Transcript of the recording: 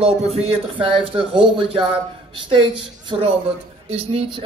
Afgelopen 40, 50, 100 jaar steeds veranderd. Is niets.